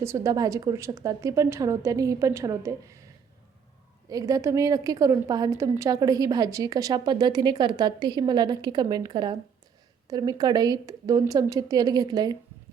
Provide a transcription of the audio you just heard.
सुद्धा भाजी करू शकता, ती पण छान होते आणि ही पण छान होते. एकदा तुम्ही नक्की करून पहा आणि तुमच्याकडे ही भाजी कशा पद्धतीने करतात तेही मला नक्की कमेंट करा. तर मी कढईत 2 चमचे तेल घेतलं आहे.